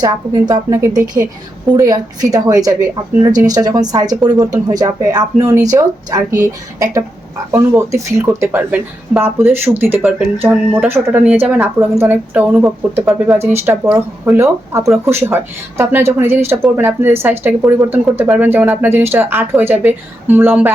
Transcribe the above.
আপু কিন্তু আপনাকে দেখে পুরো ফিদা হয়ে যাবে। আপনার জিনিসটা যখন সাইজে পরিবর্তন হয়ে যাবে, আপনিও নিজেও আর কি একটা অনুভূতি ফিল করতে পারবেন বা আপুদের সুখ দিতে পারবেন। যখন মোটা সোটাটা নিয়ে যাবেন, আপুরা কিন্তু অনেকটা অনুভব করতে পারবে বা জিনিসটা বড় হলেও আপুরা খুশি হয়। তো আপনারা যখন এই জিনিসটা পরবেন, আপনাদের সাইজটাকে পরিবর্তন করতে পারবেন। যেমন আপনার জিনিসটা 8 হয়ে যাবে, লম্বা।